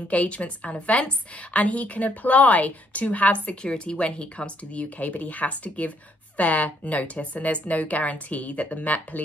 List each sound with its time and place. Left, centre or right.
0.1 s speech: left
3.6 s speech: left
4.8 s speech: left